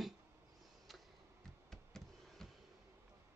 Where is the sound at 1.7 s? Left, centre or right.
Centre.